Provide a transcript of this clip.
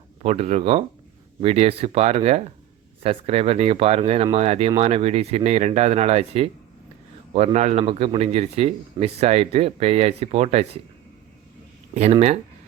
போட்டுட்ருக்கோம். வீடியோஸ் பாருங்கள், சப்ஸ்கிரைபர் நீங்கள் பாருங்கள். நம்ம அதிகமான வீடியோஸ் இன்னும் ரெண்டாவது நாள் ஆச்சு. ஒரு நாள் நமக்கு முடிஞ்சிருச்சு, மிஸ் ஆகிட்டு பேயாச்சு, போட்டாச்சு. இனிமே.